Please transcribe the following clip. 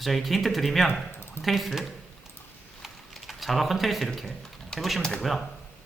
제가 이렇게 힌트 드리면 contains, Java contains 이렇게 해보시면 되고요.